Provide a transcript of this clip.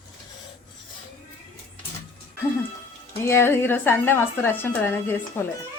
ఇక ఈరోజు సండే మస్తు రష్ ఉంటుంది అనేది చేసుకోలే.